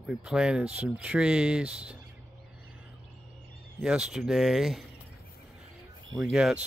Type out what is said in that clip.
We planted some trees yesterday. We got